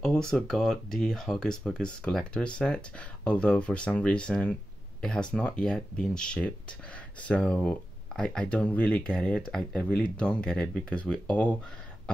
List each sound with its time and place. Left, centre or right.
0.0 s speech: centre